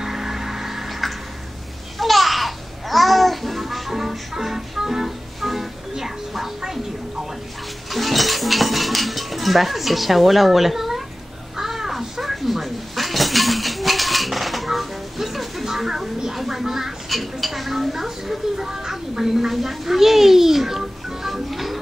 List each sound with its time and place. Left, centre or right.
0.0 s music: centre
2.0 s babbling: centre
7.9 s dishes: centre
11.5 s crow: centre
16.3 s a sound: centre
17.1 s dishes: centre
19.5 s music: centre